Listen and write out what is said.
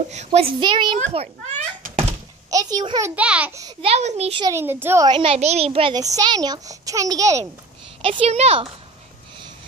Was very important. If you heard that, that was me shutting the door and my baby brother Samuel trying to get in. If you know.